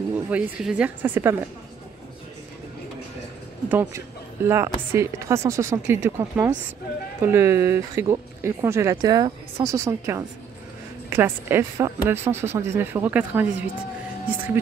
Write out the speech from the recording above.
Vous voyez ce que je veux dire? Ça, c'est pas mal. Donc là, c'est 360 litres de contenance pour le frigo et le congélateur, 175. Classe F, 979,98 €.